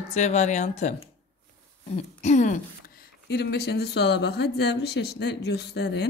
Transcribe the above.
C variantı. 25-ci suala baxaq. Cəbri şəkildə göstərin.